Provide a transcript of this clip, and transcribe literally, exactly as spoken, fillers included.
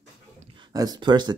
Let's press the